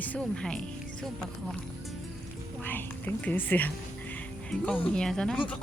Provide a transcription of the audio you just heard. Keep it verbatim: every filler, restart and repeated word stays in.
ซูมให้ซูมปลาคอ ว้ายถึงถือเสือ กล่องเฮียซะเนาะ